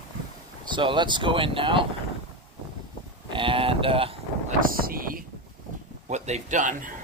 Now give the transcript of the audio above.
So let's go in now and let's see what they've done.